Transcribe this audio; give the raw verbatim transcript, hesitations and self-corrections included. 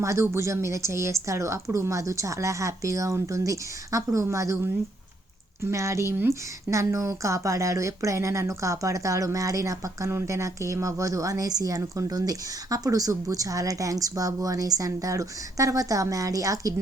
మధు భుజం మీద చేయేస్తాడు. అప్పుడు మధు చాలా హ్యాపీగా ఉంటుంది. అప్పుడు మధు మ్యాడీ నన్ను కాపాడాడు, ఎప్పుడైనా నన్ను కాపాడతాడు, మ్యాడీ నా పక్కన ఉంటే నాకేమవ్వదు అనేసి అనుకుంటుంది. అప్పుడు సుబ్బు చాలా thanks బాబు అనేసి అంటాడు. తర్వాత మ్యాడీ ఆ కిడ్నాప్.